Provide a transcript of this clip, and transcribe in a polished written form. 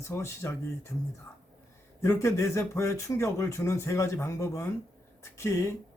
시작이 됩니다. 이렇게 뇌세포에 충격을 주는 세 가지 방법은 특히